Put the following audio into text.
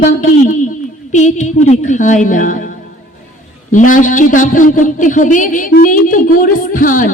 বাকি পেট পুড়ে খায় না। লাশ যে দাফন করতে হবে, নেই তো গোরস্থান।